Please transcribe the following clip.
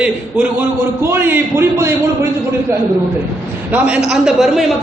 ஒரு ஒரு ஒரு கோழியை பொறிப்பதை போல பொறித்துக் கொண்டிருக்கிறார்கள் பெருமக்களே. நாம் அந்த பர்மை.